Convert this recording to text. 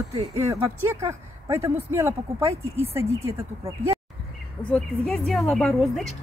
В аптеках, поэтому смело покупайте и садите этот укроп. Я сделала бороздочки.